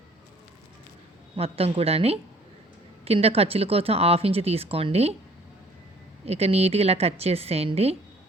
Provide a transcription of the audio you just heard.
మొత్తం కూడాని. కింద ఖర్చుల కోసం హాఫ్ ఇంచ్ తీసుకోండి. ఇక నీట్గా ఇలా కట్ చేసేయండి.